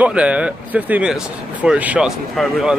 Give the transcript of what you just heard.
Got there 15 minutes before it shuts and apparently we are.